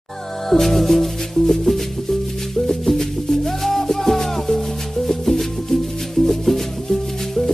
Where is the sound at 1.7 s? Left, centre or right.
Centre.